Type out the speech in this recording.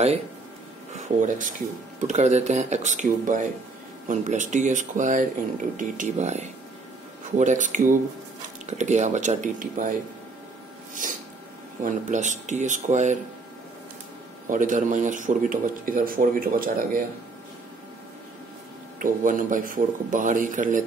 By 4x cube put कर देते हैं, x cube by 1 plus t square into dt by 4x cube, cut गया, बचा dt by 1 plus t square, और इधर -4 भी तो इधर 4 भी तो बचा रह गया, तो 1/4 को बाहर ही कर लेते।